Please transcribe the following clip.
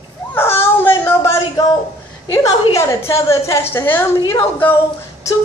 I don't let nobody go. You know, he got a tether attached to him. He don't go too